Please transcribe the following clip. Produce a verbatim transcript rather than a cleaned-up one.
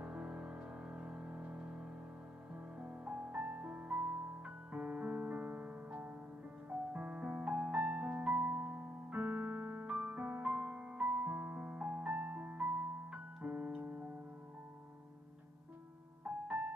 (no speech)